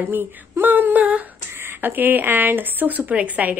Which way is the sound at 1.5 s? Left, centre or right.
Right.